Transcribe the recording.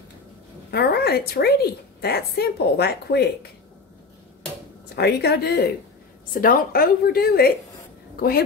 All right, it's ready. That simple, that quick. That's all you got to do. So don't overdo it. Go ahead.